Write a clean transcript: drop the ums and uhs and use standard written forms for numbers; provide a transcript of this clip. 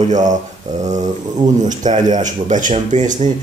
Hogy a uniós tárgyalásokba becsempészni.